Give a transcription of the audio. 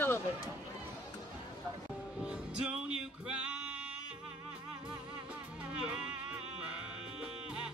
A little bit. Don't you cry. Don't you cry.